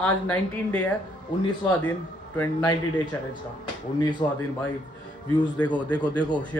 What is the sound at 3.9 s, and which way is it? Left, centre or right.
Speech, centre.